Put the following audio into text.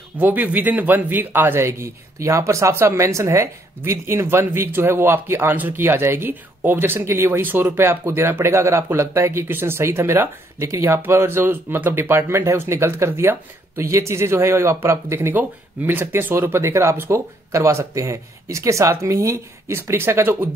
वो भी with in 1 week आ जाएगी। तो यहाँ पर साफ साफ मेंशन है with in 1 week जो है वो आपकी आंसर की आ जाएगी। ऑब्जेक्शन के लिए वही 100 रुपए आपको देना पड़ेगा अगर आपको लगता है कि क्वेश्चन सही था मेरा, लेकिन यहाँ पर जो मतलब डिपार्टमेंट है उसने गलत कर दिया, तो ये चीजें जो है यहाँ पर आपको देखने को मिल सकती है। 100 रुपए देकर आप इसको करवा सकते हैं। इसके साथ में ही इस परीक्षा का जो